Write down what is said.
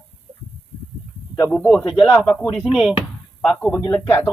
Kita bubuh sajalah paku di sini. Paku bagi lekat.